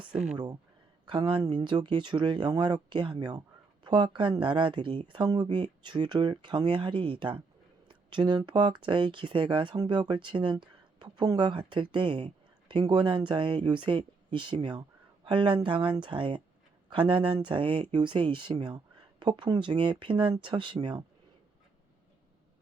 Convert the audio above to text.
하셨으므로 강한 민족이 주를 영화롭게 하며 포악한 나라들이 성읍이 주를 경외하리이다. 주는 포악자의 기세가 성벽을 치는 폭풍과 같을 때에 빈곤한 자의 요새이시며 환난 당한 자의 가난한 자의 요새이시며 폭풍 중에 피난처시며.